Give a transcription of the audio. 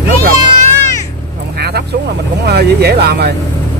Nước ròng hạ thấp xuống là mình cũng dễ làm rồi.